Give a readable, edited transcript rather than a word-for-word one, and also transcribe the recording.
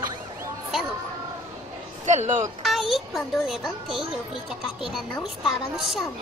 Cê é louco. Cê é louco. Aí, quando eu levantei, eu vi que a carteira não estava no chão.